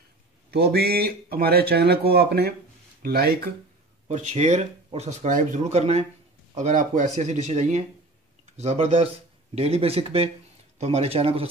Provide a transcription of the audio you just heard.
तो अभी हमारे चैनल को आपने लाइक और शेयर और सब्सक्राइब ज़रूर करना है। अगर आपको ऐसी ऐसी डिशें चाहिए ज़बरदस्त डेली बेसिक पे, तो हमारे चैनल को।